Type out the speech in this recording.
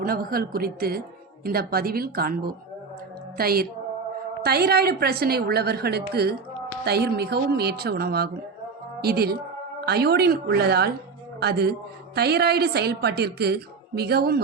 உணவுகள் குறித்து இந்த பதிவில் காண்போம். தயிர். தைராய்டு பிரச்சனை உள்ளவர்களுக்கு தயிர் மிகவும் ஏற்ற உணவாகும். இதில் அயோடின் உள்ளதால் அது தைராய்டு செயல்பாட்டிற்கு மிகவும்